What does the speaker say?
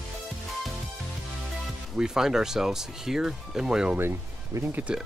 We find ourselves here in Wyoming. We didn't get to